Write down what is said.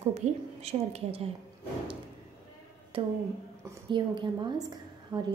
को भी शेयर किया जाए। तो ये हो गया मास्क और।